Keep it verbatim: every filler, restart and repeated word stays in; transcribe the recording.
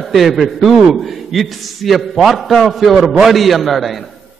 అట్టే పెట్టు, it's a part of your body అన్నాడు ఆయన.